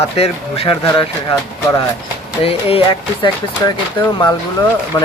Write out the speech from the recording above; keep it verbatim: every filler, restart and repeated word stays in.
হাতের ঘুষার ধারা করা হয়। এই এই এক পিস এক পিস করে কিন্তু মালগুলো মানে।